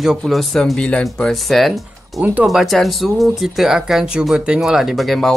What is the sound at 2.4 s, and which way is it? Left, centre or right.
Speech, centre.